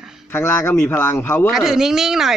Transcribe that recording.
ข้างล่างก็มีพลัง power อ่ะถือนิ่งๆหน่อย